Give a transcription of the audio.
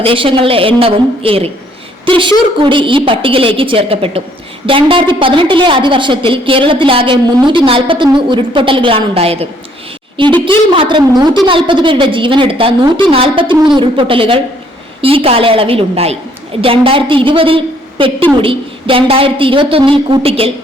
പ്രദേശങ്ങളുടെ എണ്ണവും ഏറി. തൃശൂർ കൂടി ഈ പട്ടികയിലേക്ക് ചേർക്കപ്പെട്ടു. 2018 ആദ്യവർഷത്തിൽ കേരളത്തിലാകെ 341 ഉരുൾപൊട്ടലുകളാണ് ഉണ്ടായത്. ഇടുക്കിയിൽ മാത്രം 140 പേരുടെ ജീവനെടുത്ത 143 ഉരുൾപൊട്ടലുകൾ ഈ കാലയളവിൽ ഉണ്ടായി. 2020 പെട്ടിമുടി, 2021 കൂട്ടിക്കൽ,